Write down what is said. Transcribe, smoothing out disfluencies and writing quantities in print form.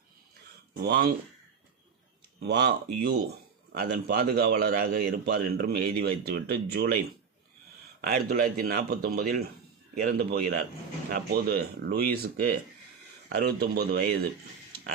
வாங் வா யூ அதன் பாதுகாவலராக இருப்பார் என்றும் எழுதி வைத்துவிட்டு ஜூலை 1949இல் இறந்து போகிறார். அப்போது லூயிஸுக்கு 69 வயது.